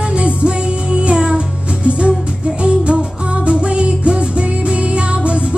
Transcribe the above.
This way, yeah. 'Cause oh, there ain't no other way. 'Cause baby, I was